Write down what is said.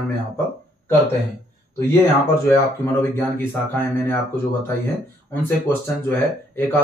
में यहाँ पर करते हैं। तो ये यहाँ पर जो है आपकी मनोविज्ञान की शाखाएं मैंने आपको जो बताई है, उनसे क्वेश्चन जो है एक।